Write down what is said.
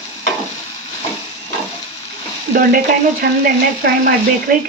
ದೊಂಡೆಕಾಯಿನೂ ಚಂದ ಎಣ್ಣೆಗೆ ಫ್ರೈ ಮಾಡ್ಬೇಕ್ರಿ.